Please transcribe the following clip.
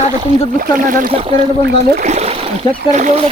आता तुमचं नुकसान नाही झालं, शेतकऱ्याचं पण झालं. आणि शेतकऱ्याचं एवढं.